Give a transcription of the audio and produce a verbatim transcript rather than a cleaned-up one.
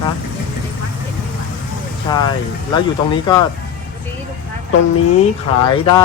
ใช่ แล้วอยู่ตรงนี้ก็ ตรงนี้ขายได้